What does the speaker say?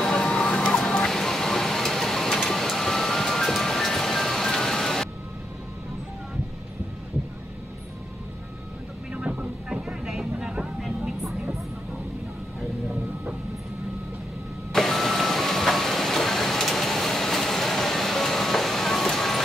Untuk minuman pembukanya ada air mineral dan mix juice. Air mineral.